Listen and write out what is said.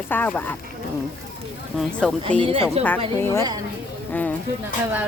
20 บาท ส้มตีน ส้มผัก มีหมด ชุดนะ ค่อยว่า